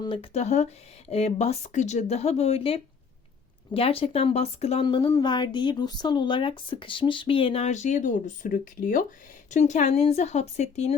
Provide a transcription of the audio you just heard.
Daha baskıcı, daha böyle gerçekten baskılanmanın verdiği ruhsal olarak sıkışmış bir enerjiye doğru sürüklüyor. Çünkü kendinizi hapsettiğiniz